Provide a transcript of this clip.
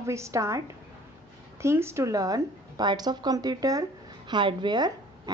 We start things to learn, parts of computer, hardware.